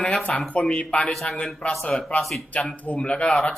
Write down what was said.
นะครับ3คนมีปานเดชาเงินประเสริฐประสิทธิ์จันทุม แล้วก็รัช